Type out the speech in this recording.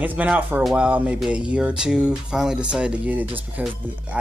It's been out for a while, maybe a year or two. Finally decided to get it just because